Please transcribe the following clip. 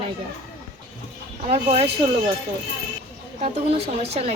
নাই। আমার বয়স 16 বছর, তা তো কোনো সমস্যা নাই।